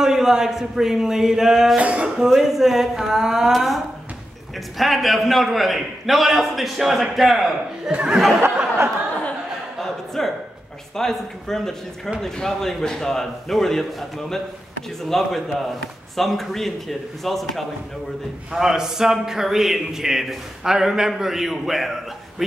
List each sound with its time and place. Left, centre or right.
0.0 s a man's voice: centre
1.8 s speech: right
2.1 s a man's voice: centre
3.5 s a man's voice: centre
7.8 s speech: centre
9.8 s a sound: centre
11.0 s a man's voice: centre
18.5 s a man's voice: centre